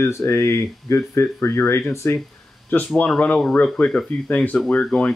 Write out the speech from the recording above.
Is a good fit for your agency. Just want to run over real quick a few things that we're going